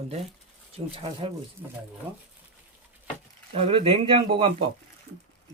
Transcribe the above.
건데 지금 잘 살고 있습니다. 이거. 자, 그리고 냉장 보관법.